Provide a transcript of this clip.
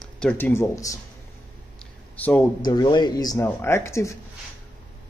13 volts. So the relay is now active.